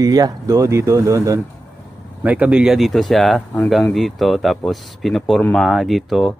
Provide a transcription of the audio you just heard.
Doon, dito, doon, doon. May kabilya dito siya hanggang dito, tapos pinuporma dito.